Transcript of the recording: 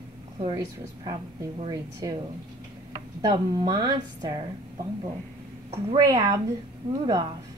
Clarice was probably worried too. The monster, Bumble, grabbed Rudolph.